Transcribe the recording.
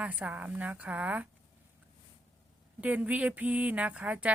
53 นะคะ เด่น VIP นะคะจะ